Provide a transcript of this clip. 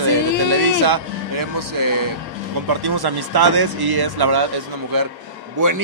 De Televisa, compartimos amistades y es, la verdad, es una mujer buenísima.